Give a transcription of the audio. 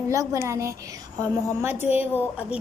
Vlog बनाने। और मोहम्मद जो है वो अभी।